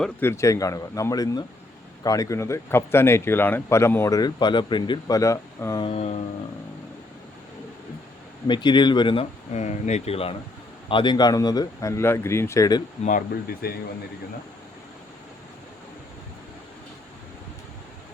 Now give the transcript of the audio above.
തീർച്ചയായും കാണുക. നമ്മൾ ഇന്ന് കാണിക്കുന്നത് കഫ്താൻ നൈറ്റുകളാണ്. പല മോഡലിൽ, പല പ്രിൻറ്റിൽ, പല മെറ്റീരിയൽ വരുന്ന നൈറ്റുകളാണ്. ആദ്യം കാണുന്നത് നല്ല ഗ്രീൻ ഷെയ്ഡിൽ മാർബിൾ ഡിസൈനിൽ വന്നിരിക്കുന്ന.